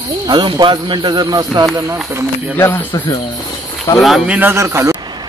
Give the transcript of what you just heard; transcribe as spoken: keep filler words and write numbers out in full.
अजून पाच मिनिटं जर नसतं आलं ना तर मग गेला असता. बरं, आम्ही नजर खालून.